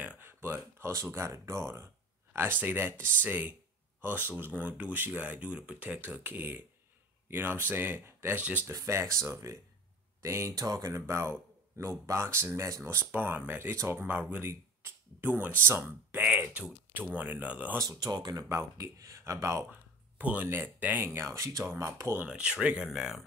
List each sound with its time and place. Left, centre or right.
0.2 s a sound: right
1.0 s speech: right
8.4 s speech: centre
8.7 s speech: right
10.5 s speech: right
11.0 s speech: right
16.2 s speech: centre
17.7 s speech: right
18.5 s speech: right
19.7 s a sound: right
20.4 s speech: right
22.2 s speech: centre